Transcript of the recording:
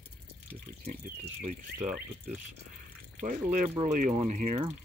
See if we can't get this leak stopped. Put this quite liberally on here.